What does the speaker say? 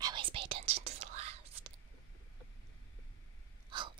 I always pay attention to the last. Oh,